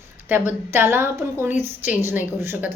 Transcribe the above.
त्याला आपण कोणीच चेंज नाही करू शकत.